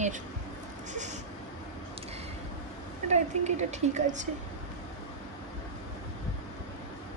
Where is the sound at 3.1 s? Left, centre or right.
Right.